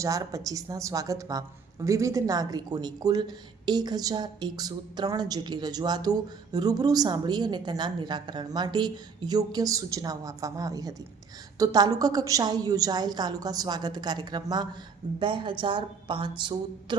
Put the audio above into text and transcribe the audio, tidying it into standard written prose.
2025ના સ્વાગતમાં વિવિધ નાગરિકોની કુલ 1103 જેટલી રજૂઆતો રૂબરૂ સાંભળી અને તેના નિરાકરણ માટે યોગ્ય સૂચનાઓ આપવામાં આવી હતી. તો તાલુકા કક્ષાએ યોજાયેલ તાલુકા સ્વાગત કાર્યક્રમમાં 2503.